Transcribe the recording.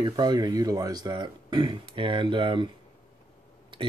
You're probably going to utilize that. And